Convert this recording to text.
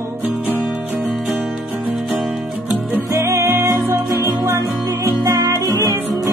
But there's only one thing that is.